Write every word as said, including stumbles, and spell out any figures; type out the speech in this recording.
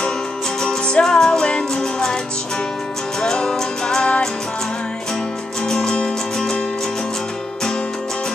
So I went and let you blow my mind.